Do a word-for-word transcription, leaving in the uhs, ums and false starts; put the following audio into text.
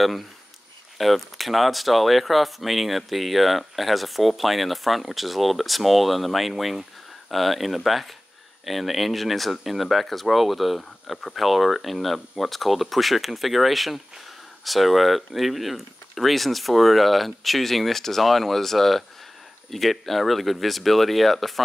Um, a canard style aircraft, meaning that the uh, it has a foreplane in the front, which is a little bit smaller than the main wing uh, in the back, and the engine is in the back as well, with a, a propeller in the, what's called the pusher configuration. So uh, the reasons for uh, choosing this design was uh, you get uh, really good visibility out the front.